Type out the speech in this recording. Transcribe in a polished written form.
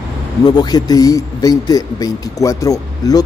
Nuevo GTI 2024 Lotus.